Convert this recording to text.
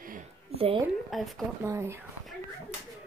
Then I've got my